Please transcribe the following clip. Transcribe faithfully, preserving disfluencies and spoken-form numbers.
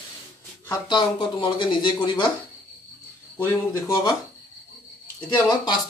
সাতটা অংক তোমালোকে নিজে কৰিবা, কৰি মোক দেখুৱাবা। এতিয়া মই পাঁচ।